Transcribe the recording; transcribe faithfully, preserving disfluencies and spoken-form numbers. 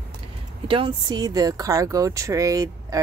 You don't see the cargo tray.